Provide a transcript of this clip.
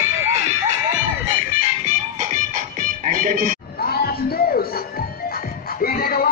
And that is Ashutosh. Is at.